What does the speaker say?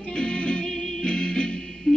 ใจ